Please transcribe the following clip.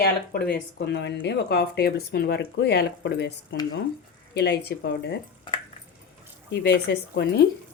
యాలక పొడి వేసుకుందామండి. ఒక half table spoon వరకు యాలక పొడి వేసుకుందాం. ఇలైచీ పౌడర్ ఇవి వేసేసుకొని.